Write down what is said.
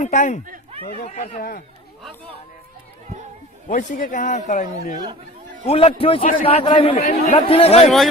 Time. ऊपर से। हाँ। वैसी के कहाँ कराई मिली? उ लट्ठी वैसी के कहाँ कराई मिली? लट्ठी नहीं।